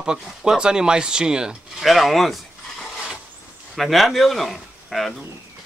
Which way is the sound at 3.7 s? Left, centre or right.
Centre.